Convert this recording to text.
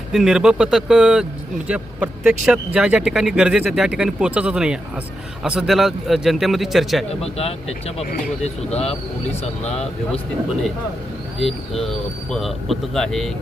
ते निर्भय पथक म्हणजे प्रत्यक्षात ज्या ज्या ठिकाणी गरजेचं आहे त्या ठिकाणी पोचतच नाही आहे, असं त्याला जनतेमध्ये चर्चा आहे. हे बघा, त्याच्या बाबतीमध्ये सुद्धा पोलिसांना व्यवस्थितपणे जे पथक आहे.